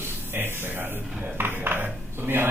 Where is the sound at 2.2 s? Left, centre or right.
Right.